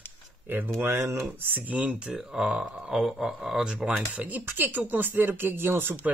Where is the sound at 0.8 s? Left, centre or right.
Right.